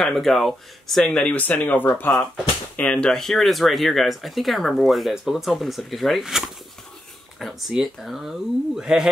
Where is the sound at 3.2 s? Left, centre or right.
Centre.